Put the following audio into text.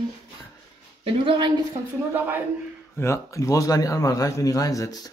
Wenn du da reingehst, kannst du nur da rein. Ja, die brauchst du gar nicht anmachen, reicht, wenn die reinsetzt.